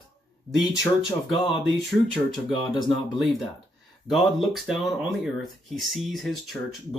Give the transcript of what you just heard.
The Church of God, the true Church of God, does not believe that. God looks down on the earth. He sees his church.